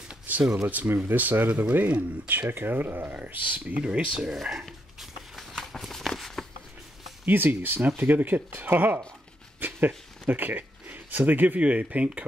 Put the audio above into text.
So let's move this out of the way and check out our Speed Racer. Easy snap together kit. Haha! Okay, so they give you a paint